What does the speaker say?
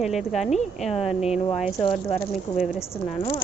చేయలేదు, కానీ నేను వాయిస్ ఓవర్ ద్వారా మీకు వివరిస్తున్నాను.